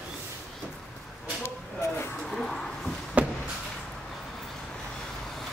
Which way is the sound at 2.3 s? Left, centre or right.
Centre.